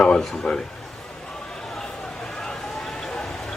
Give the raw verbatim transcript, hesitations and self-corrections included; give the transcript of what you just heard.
Parole, Sambare.